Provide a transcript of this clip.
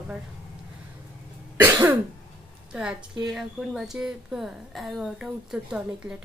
আবার। তো আজকে এখন বাজে 11টা, উঠতে তো অনেক লেট।